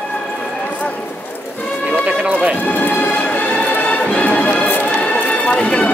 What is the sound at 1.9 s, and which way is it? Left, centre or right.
Run, right.